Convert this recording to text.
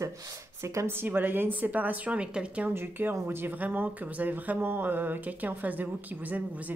C'est comme si, voilà, il y a une séparation avec quelqu'un du cœur. On vous dit vraiment que vous avez vraiment quelqu'un en face de vous qui vous aime, que vous